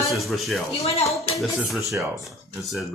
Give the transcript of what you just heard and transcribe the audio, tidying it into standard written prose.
This is Rochelle's. You wanna open this? This is Rochelle's. It says.